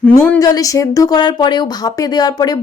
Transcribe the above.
নুন জলে সেদ্ধ করার পরেও ভাপে দেওয়ার পরে।